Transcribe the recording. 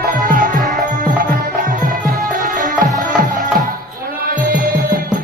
(no speech)